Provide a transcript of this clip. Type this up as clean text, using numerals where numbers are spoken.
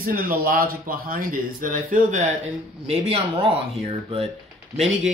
And the logic behind it is that I feel that, and maybe I'm wrong here, but many